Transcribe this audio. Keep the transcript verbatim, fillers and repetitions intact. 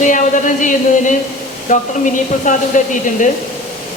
അവതരണം ചെയ്യുന്നതിന് doctor mini Prasad ഇവിടെ എത്തിയിട്ടുണ്ട്.